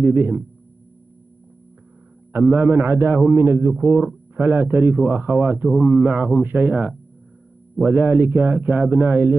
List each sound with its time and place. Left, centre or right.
0.0 s a man's voice: right
2.5 s a man's voice: right